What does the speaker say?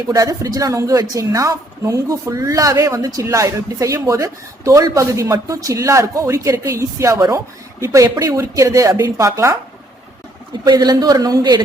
கூடாது. ஃப்ரிட்ஜில் நொங்கு வச்சீங்கன்னா நொங்கு ஃபுல்லாவே வந்து சில்லாயிரும். இப்படி செய்யும் போது தோல் பகுதி மட்டும் சில்லா இருக்கும், உரிக்கிறதுக்கு ஈஸியா வரும். இப்போ எப்படி உரிக்கிறது அப்படின்னு பார்க்கலாம். இப்போ இதுல இருந்து ஒரு நொங்கு.